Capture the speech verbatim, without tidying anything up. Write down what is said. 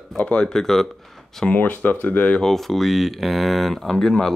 I'll probably pick up some more stuff today, hopefully, and I'm getting my